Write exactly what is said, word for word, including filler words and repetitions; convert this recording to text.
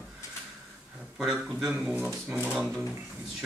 В порядку денному у нас меморандум із.